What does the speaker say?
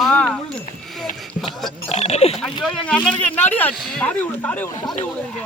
ஐயோ, எங்க அண்ணனுக்கு என்னடி ஆச்சு? தாடி விடு, தாடி விடு, தாடி விடு.